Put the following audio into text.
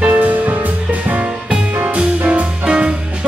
(no speech)